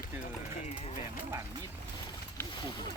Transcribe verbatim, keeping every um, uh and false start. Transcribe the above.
เจอแปลงเมื่อวานมีด กลุ่ม